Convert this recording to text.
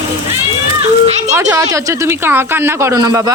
আচ্ছা আচ্ছা আচ্ছা, তুমি কান্না করো না বাবা।